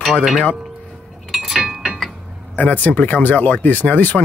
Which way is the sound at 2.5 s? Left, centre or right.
Left.